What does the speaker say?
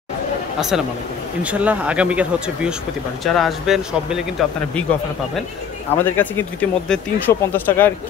আসসালামু আলাইকুম। ইনশাল্লাহ আগামীকাল হচ্ছে বৃহস্পতিবার, যারা আসবেন সব মিলে কিন্তু আপনারা বিগ অফার পাবেন। আমাদের কাছে কিন্তু ইতিমধ্যে 350 টাকার।